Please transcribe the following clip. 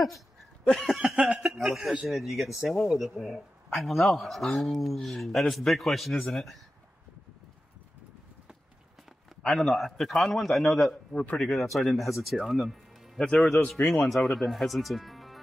Now the question is, do you get the same one or different one? I don't know. Ooh. That is the big question, isn't it? I don't know. The cotton ones, I know that were pretty good. That's why I didn't hesitate on them. If there were those green ones, I would have been hesitant.